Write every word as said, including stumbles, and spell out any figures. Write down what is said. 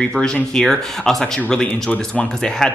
Version here. I also actually really enjoyed this one because it had